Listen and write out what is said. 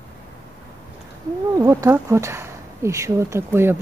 Ну, вот так вот. Еще вот такой.